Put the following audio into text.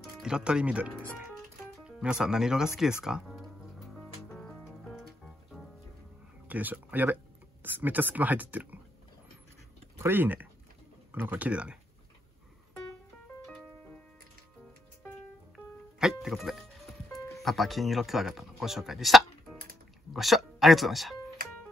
色とり緑ですね。皆さん何色が好きですか？綺麗でしょ。あ、やべ。めっちゃ隙間入ってってる。これいいね。この子綺麗だね。はい。ってことで、パパ金色クワガタのご紹介でした。ご視聴ありがとうございました。